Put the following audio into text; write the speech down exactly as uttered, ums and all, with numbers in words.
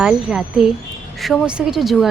কাল রাতে সমস্ত কিছু জোগাড়।